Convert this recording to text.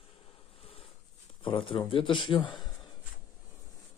Протрем ветошью.